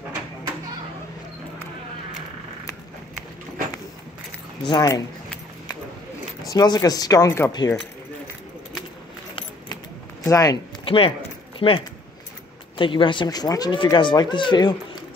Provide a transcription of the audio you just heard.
Zion. It smells like a skunk up here. Zion, come here. Come here. Thank you guys so much for watching. If you guys like this video,